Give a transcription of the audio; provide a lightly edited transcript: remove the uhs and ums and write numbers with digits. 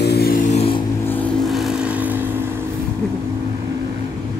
(no speech)